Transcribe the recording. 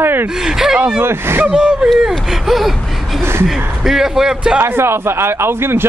Hey, I was like, come over here. Maybe halfway up tired. I saw. I was like, I was gonna jump.